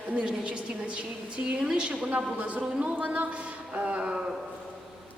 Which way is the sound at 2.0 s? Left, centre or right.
Right.